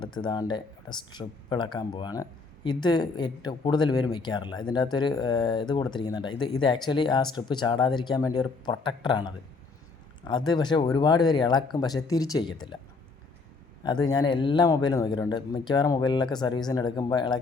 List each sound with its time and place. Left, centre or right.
0.0 s speech: centre
13.8 s speech: centre